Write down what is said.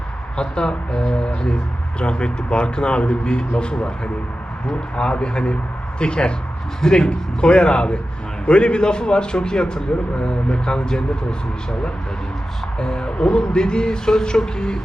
Hatta hani rahmetli Barkın abinin bir lafı var. Hani bu abi hani teker direkt koyar abi. Aynen. Öyle bir lafı var. Çok iyi hatırlıyorum. Mekanı cennet olsun inşallah. Onun dediği söz çok iyi.